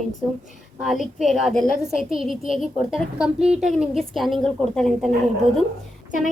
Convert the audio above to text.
Liquid ಅದೆಲ್ಲದೂ ಸಹಿತ ಈ ರೀತಿಯಾಗಿ ಕೊಡ್ತಾರೆ. ಕಂಪ್ಲೀಟಾಗಿ ನಿಮಗೆ ಸ್ಕ್ಯಾನಿಂಗಲ್ಲಿ ಕೊಡ್ತಾರೆ ಅಂತಲೇ ಹೇಳ್ಬೋದು. ಚೆನ್ನಾಗಿ.